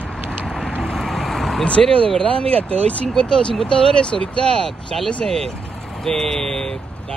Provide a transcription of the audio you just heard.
En serio, de verdad, amiga, te doy 50 dólares. Ahorita sales de.